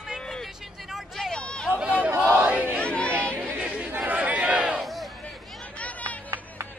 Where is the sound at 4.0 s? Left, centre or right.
Right.